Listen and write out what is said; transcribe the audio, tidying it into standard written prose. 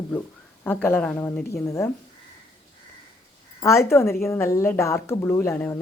Blue ആ കളറാണ് വന്നിരിക്കുന്നത്. ആദ്യത്തെ വന്നിരിക്കുന്നത് നല്ല ഡാർക്ക് ബ്ലൂവിലാണ്.